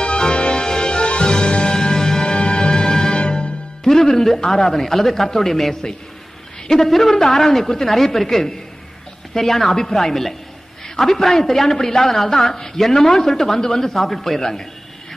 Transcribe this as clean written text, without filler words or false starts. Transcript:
திருவிருந்து ஆராதனை அல்லது கர்த்தருடைய மேசை. இந்த திருவிருந்து ஆராதனை குறித்து நிறைய பேருக்கு சரியான அபிப்பிராயம் இல்லை. அபிப்பிராயம் சரியானபடி இல்லாதனால்தான் என்னமோ சொல்லிட்டு வந்து வந்து சாப்பிட்டு போயிடுறாங்க.